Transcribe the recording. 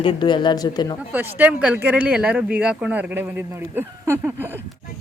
ಇದ್ದು ಎಲ್ಲರ ಜೊತೆನೂ. ಫಸ್ಟ್ ಟೈಮ್ ಕಲ್ಕೆರೆಯಲ್ಲಿ ಎಲ್ಲರೂ ಬೀಗ ಹಾಕೊಂಡು ಹೊರಗಡೆ ಬಂದಿದ್ದು ನೋಡಿದ್ದು.